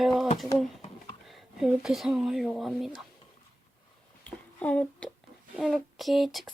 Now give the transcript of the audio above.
밝아가지고 이렇게 사용하려고 합니다. 아무튼 이렇게.